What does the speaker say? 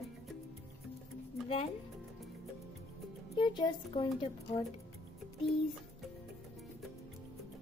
Then you're just going to put these.